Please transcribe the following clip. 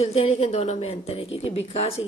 जुलते हैं, लेकिन दोनों में अंतर है, क्योंकि विकास।